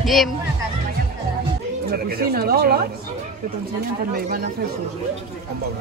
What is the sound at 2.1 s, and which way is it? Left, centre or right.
Speech, right.